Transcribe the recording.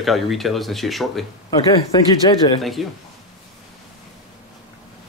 Out your retailers and see it shortly. Okay, thank you, JJ. Thank you.